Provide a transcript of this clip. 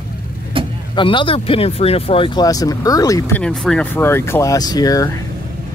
Another Pininfarina Ferrari class, an early Pininfarina Ferrari class here.